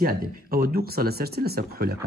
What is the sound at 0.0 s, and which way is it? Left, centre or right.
Speech, right.